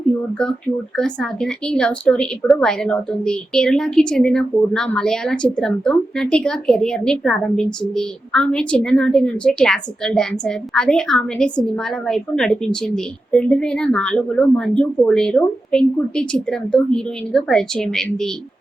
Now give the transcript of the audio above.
Pure గా, cute గా సాగిన ఈ లవ్ స్టోరీ ఇప్పుడు వైరల్ అవుతుంది. కేరళకి చెందిన పూర్ణ మలయాళ చిత్రంతో నటిగా కెరియర్ ని ప్రారంభించింది. ఆమె చిన్ననాటి నుంచే క్లాసికల్ డాన్సర్. అదే ఆమెని సినిమాల వైపు నడిపించింది. 2004లో మంజు పోలేరు పెంకుట్టి చిత్రంతో హీరోయిన్ గా పరిచయమైంది.